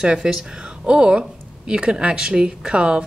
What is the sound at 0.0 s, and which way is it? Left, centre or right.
Speech, centre.